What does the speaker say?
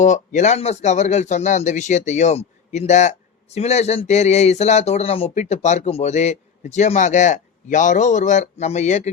Elon Musk அவர்கள் சொன்ன அந்த விஷயத்தையும் இந்த சிமுலேஷன் தியரியை இஸ்லாத்தோடு நாம் ஒப்பிட்டு பார்க்கும்போது நிச்சயமாக யாரோ ஒருவர் நம்ம இயக்கு.